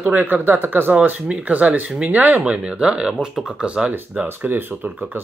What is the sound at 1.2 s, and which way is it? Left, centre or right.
Speech, right.